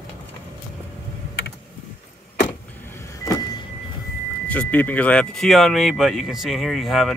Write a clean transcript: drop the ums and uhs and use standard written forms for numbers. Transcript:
Just beeping because I have the key on me, but you can see in here you have an